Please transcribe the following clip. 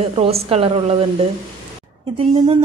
Rose കളറുള്ളതുണ്ട്. ഇതിൽ നിന്ന്.